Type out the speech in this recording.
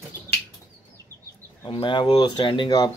और मैं वो स्टैंडिंग आप।